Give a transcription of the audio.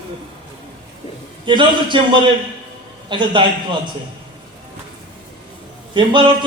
এটাও তো চেম্বারের একটা দায়িত্ব আছে। চেম্বার অর্থ।